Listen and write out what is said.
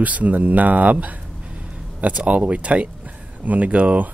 Loosen the knob. That's all the way tight. I'm going to go